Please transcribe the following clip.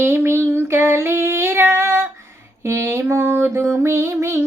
మేమింక లేరా ఏమోదు.